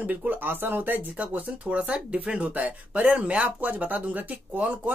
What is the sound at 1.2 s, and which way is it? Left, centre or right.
Speech, right.